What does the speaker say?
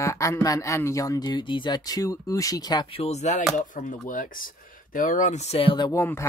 Ant-Man and Yondu. These are two Ooshie capsules that I got from the works. They were on sale. They're £1.